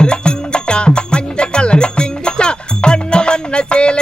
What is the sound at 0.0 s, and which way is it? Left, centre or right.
Music, left.